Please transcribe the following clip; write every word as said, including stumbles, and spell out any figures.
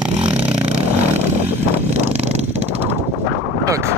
Look.